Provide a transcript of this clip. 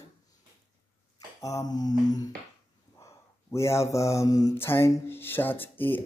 We have TimeChat AI.